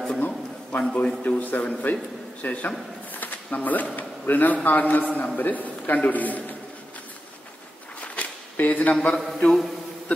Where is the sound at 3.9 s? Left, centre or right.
Left.